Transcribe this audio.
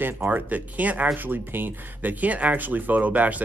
Art, that can't actually paint, that can't actually photobash, that